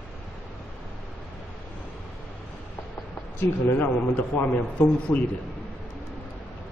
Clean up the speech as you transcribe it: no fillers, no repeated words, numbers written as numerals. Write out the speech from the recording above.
尽可能让我们的画面丰富一点。